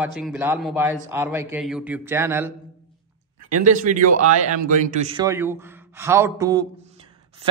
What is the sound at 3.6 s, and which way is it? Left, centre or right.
A man's voice, right.